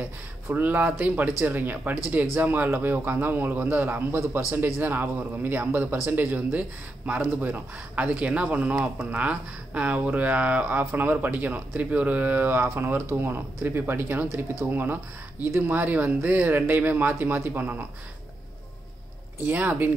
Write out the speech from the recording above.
ஃபுல்லாத்தையும் படிச்சிடுறீங்க. படிச்சுட்டு எக்ஸாம் ஹாலில் போய் உட்காந்தா உங்களுக்கு வந்து அதில் 50% தான் ஞாபகம் இருக்கும். மீதி 50% வந்து மறந்து போயிடும். அதுக்கு என்ன பண்ணணும் அப்படின்னா, ஒரு of an hour படிக்கணும், திருப்பி ஒரு of an hour தூங்கணும், திருப்பி படிக்கணும், திருப்பி தூங்கணும். இது மாதிரி வந்து ரெண்டையுமே மாற்றி மாற்றி பண்ணணும். ஏன் அப்படின்னு.